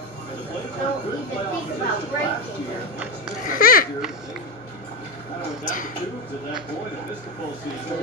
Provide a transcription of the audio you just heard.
Don't even think about breaking it. Huh.